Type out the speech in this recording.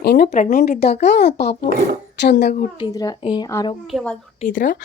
ಇನ್ನು ಪ್ರೆಗ್ನೆಂಟ್ ಇದ್ದಾಗ ಪಾಪು ಚೆಂದಾಗಿ ಹುಟ್ಟಿದ್ರೆ, ಆರೋಗ್ಯವಾಗಿ ಹುಟ್ಟಿದ್ರೆ.